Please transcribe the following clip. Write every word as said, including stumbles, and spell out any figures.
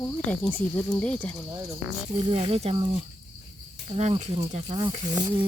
ยได้จังสีเบิดเด้จ้ะ เรื่อยๆเลยจ้ะมื้อนี้ กำลังขึ้นจ้ะกำลังขึ้น.